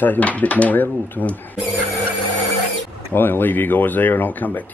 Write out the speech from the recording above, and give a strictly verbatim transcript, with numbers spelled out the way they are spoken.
Take a bit more out all the time. I'm going to leave you guys there and I'll come back to